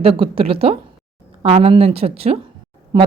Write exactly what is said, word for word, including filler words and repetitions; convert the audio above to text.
గుర్తులతో ఆనందించవచ్చు.